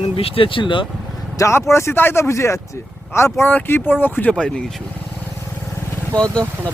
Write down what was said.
বৃষ্টি হচ্ছিল, যা পড়েছি তাই তো ভিজে যাচ্ছে, আর পড়ার কি পড়বো খুঁজে পাইনি কিছু। আপাতত আমরা।